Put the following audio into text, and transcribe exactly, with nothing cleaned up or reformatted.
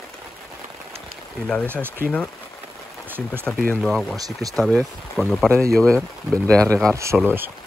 Y la de esa esquina siempre está pidiendo agua, así que esta vez, cuando pare de llover, vendré a regar solo esa.